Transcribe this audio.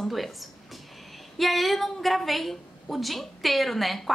Do Enzo. E aí eu não gravei o dia inteiro, né?